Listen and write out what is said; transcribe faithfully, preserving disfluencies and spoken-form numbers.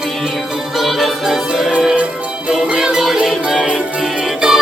Хто нас везе до милої неньки.